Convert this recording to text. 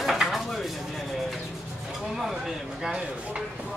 ငါးမွေးနေပြန်လေကိုမမဖြစ်မကန်းရဘူး။